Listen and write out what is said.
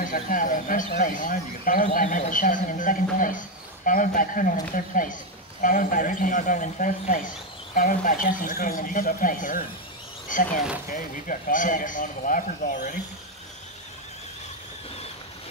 Are Kyle in first place, followed by Michael Shelton in second place, followed by Colonel in third place, followed by Ricky Arbo in fourth place, followed by Jesse's Girl in fifth place. Second. Okay, we've got Kyle getting onto the lappers already.